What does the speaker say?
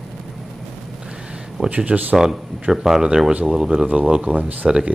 What you just saw drip out of there was a little bit of the local anesthetic.